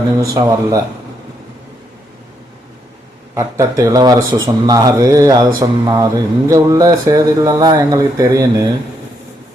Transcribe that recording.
நிமிஷம் வரல. பட்டத்து இளவரசு சொன்னார், அதை சொன்னார். இங்கே உள்ள செய்திகளெல்லாம் எங்களுக்கு தெரியும்னு.